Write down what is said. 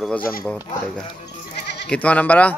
वजन बहुत पड़ेगा। कितना नंबर?